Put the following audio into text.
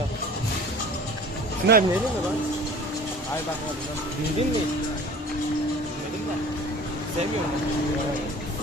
Şuna binelim mi lan? Hayır, ben bindin mi? Binmedim de. Sevmiyorum.